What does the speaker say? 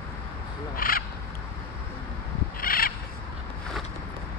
올라간다.